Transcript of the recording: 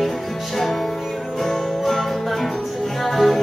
ฉันไม่รู้ว่ามันจะนาน